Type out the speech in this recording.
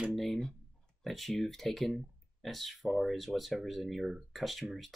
Name that you've taken as far as whatever's in your customer's.